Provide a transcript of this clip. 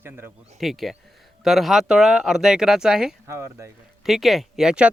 चंद्रपूर. ठीक आहे. तर हा तळा अर्धा एकराचा आहे. हा, अर्धा एकर. ठीक आहे. याच्यात.